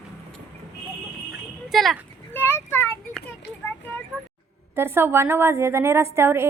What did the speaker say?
चला. तर 9:15 वाजलेत आणि रस्त्यावर.